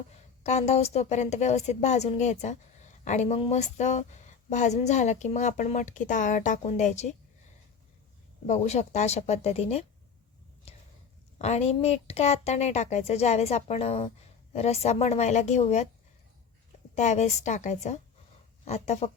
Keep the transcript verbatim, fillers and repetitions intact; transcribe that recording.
कांदा होस तोपर्यंत व्यवस्थित भाजून घ्यायचा आणि मग मस्त भाजून झाला की मग आपण मटकी टा टाकून द्यायची. बघू शकता अशा पद्धतीने. आणि मीठ काय आत्ता नाही टाकायचं, ज्यावेळेस आपण रस्सा बनवायला घेऊयात त्यावेळेस टाकायचं. आत्ता फक्त.